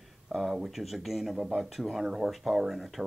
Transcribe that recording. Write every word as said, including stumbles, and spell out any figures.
uh, which is a gain of about two hundred horsepower in a